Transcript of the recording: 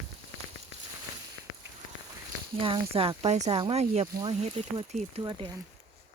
ย่างสากไปสากมาเหยียบหัวเห็ดไปทั่วทีปทั่วแดน